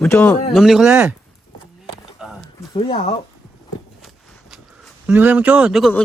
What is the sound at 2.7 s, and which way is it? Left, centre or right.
Speech, centre.